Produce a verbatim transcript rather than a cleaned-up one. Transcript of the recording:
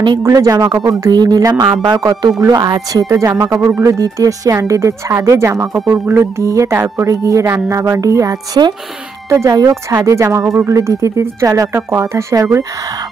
অনেকগুলো জামা কাপড় ধুয়ে নিলাম, আবার কতগুলো আছে। তো জামা কাপড়গুলো দিতে এসছি আন্টিদের ছাদে, জামা কাপড়গুলো দিয়ে তারপরে গিয়ে রান্নাবাড়ি আছে। তো যাই হোক, ছাদে জামা কাপড়গুলো দিতে দিতে চলো একটা কথা শেয়ার করি।